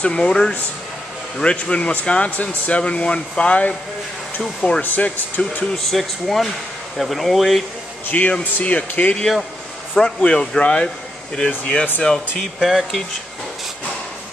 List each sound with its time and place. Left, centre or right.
0.0 s speech: centre
4.8 s speech: left
5.9 s speech: centre
8.1 s speech: left; by 12.4 s centre
12.5 s speech: centre